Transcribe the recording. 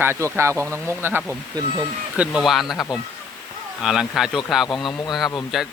คาชั่วคราวของน้องมุกนะครับ ผมขึ้นเมื่อวานนะครับ ผม หลังคาชั่วคราวของน้องมุกนะครับ ผมจะ